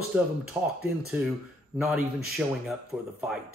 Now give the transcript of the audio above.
Most of them talked into not even showing up for the fight.